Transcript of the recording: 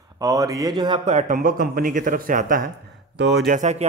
और ये जो है आपका एटम्बो कंपनी की तरफ से आता है। तो जैसा कि